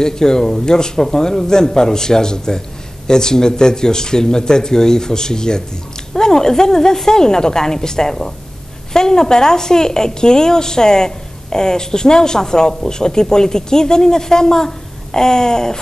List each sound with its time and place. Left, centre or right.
0.0 s a woman's voice: centre